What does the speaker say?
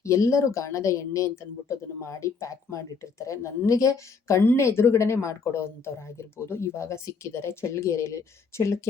ಎಲ್ಲರೂ ಗಾಣದ ಎಣ್ಣೆ ಅಂತಂದ್ಬಿಟ್ಟು ಅದನ್ನು ಮಾಡಿ ಪ್ಯಾಕ್ ಮಾಡಿಟ್ಟಿರ್ತಾರೆ. ನನಗೆ ಕಣ್ಣು ಎದುರುಗಡೆನೆ ಮಾಡಿಕೊಡೋವಂಥವ್ರಾಗಿರ್ಬೋದು. ಇವಾಗ ಸಿಕ್ಕಿದ್ದಾರೆ ಚಳ್ಳಕೆರೆಯಲ್ಲಿ.